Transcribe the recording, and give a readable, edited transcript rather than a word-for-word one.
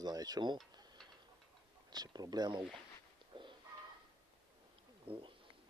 Знаю чому. Чи проблема у